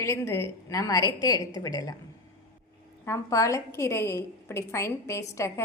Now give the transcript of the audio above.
பிழிந்து நாம் அரைத்து எடுத்து விடலாம். நாம் பாலக்கீரையை இப்படி ஃபைன் பேஸ்டாக